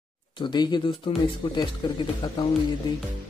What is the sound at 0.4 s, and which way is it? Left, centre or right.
Speech, centre.